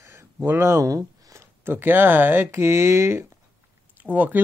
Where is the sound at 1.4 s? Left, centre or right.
Right.